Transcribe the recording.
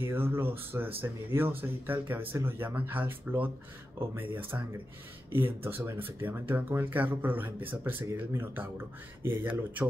Los semidioses y tal, que a veces los llaman half-blood o media sangre. Y entonces, bueno, efectivamente van con el carro, pero los empieza a perseguir el Minotauro y ella lo choca.